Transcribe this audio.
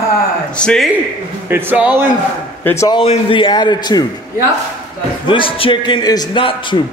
See? It's all in the attitude. Yep. This chicken is not too